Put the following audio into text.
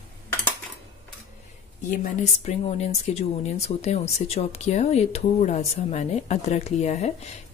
ये मैंने spring onions के जो ऑनियंस होते हैं उससे चॉप किया है और ये थोड़ा सा मैंने अदरक लिया है।